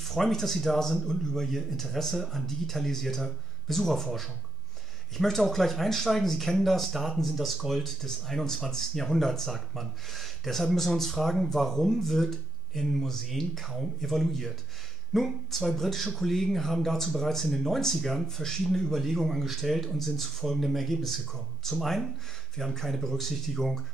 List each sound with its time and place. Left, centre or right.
0.0 s speech: centre